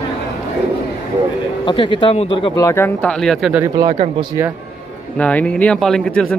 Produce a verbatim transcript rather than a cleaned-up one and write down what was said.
Oke, kita mundur ke belakang, tak lihatkan dari belakang bos ya. Nah, ini ini yang paling kecil.